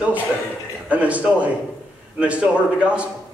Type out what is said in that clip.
Still stayed, and they still ate, and they still heard the gospel.